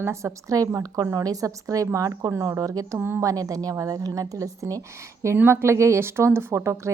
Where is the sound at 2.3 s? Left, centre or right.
Right.